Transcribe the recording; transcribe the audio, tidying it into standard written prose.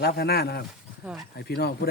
ราธนานะครับ ค่ะ ให้พี่น้องผู้